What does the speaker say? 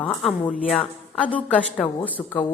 ಅಮೂಲ್ಯ. ಅದು ಕಷ್ಟವೋ ಸುಖವೋ.